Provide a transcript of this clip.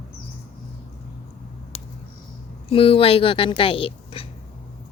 มือไวกว่ากรรไกรอีก